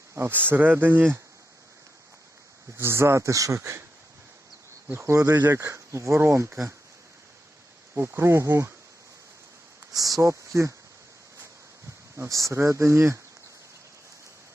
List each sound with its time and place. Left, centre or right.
0.1 s speech: right
2.7 s speech: right
4.9 s speech: right
7.9 s speech: right
9.9 s speech: right
12.1 s speech: right